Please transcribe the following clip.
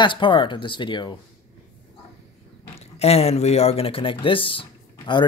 Last part of this video. And we are going to connect this. I already